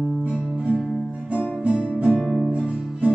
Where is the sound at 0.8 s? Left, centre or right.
Centre.